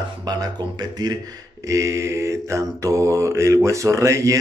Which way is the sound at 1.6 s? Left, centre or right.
Right.